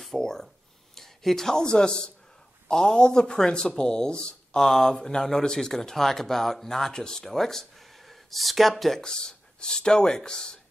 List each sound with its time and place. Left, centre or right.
0.0 s speech: centre
4.6 s speech: centre
7.8 s a sound: centre
9.6 s speech: left